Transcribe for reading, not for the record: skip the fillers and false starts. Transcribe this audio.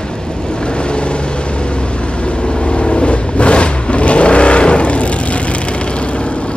(no speech)